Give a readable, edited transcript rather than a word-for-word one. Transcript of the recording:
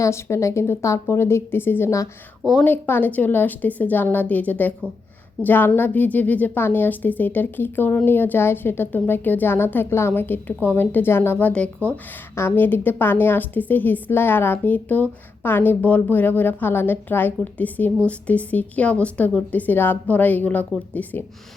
আসবে না, কিন্তু তারপরে দেখতেছি যে না, অনেক পানি চলে আসতেছে জানলা দিয়ে। যে দেখো জানলা ভিজে ভিজে পানি আসতেছে। এটার কি করণীয় যায় সেটা তোমরা কেউ জানা থাকলে আমাকে একটু কমেন্টে জানাবা। দেখো আমি এদিক দিয়ে পানি আসতেছে হিসলায়, আর আমি তো পানি বল ভৈরা ভৈরা ফালানোর ট্রাই করতেছি, মুছতেছি, কি অবস্থা করতেছি, রাত ভরা এগুলা করতেছি।